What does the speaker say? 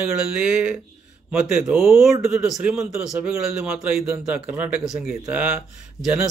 ಮತ್ತು ದೊಡ್ಡ ದೊಡ್ಡ ಶ್ರೀಮಂತರ ಸಭೆಗಳಲ್ಲಿ ಮಾತ್ರ ಇದ್ದಂಥ ಕರ್ನಾಟಕ ಸಂಗೀತ ಜನ.